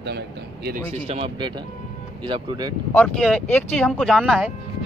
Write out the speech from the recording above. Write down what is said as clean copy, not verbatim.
एकदम एकदम। ये देखिए सिस्टम अपडेट है, is up to date. और एक चीज़ हमको जानना है।